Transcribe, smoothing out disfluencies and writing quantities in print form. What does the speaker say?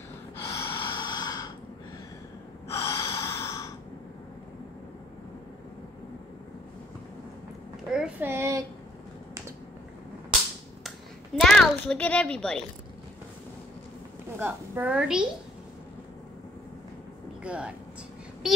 Perfect. Now let's look at everybody. We got Birdie. We got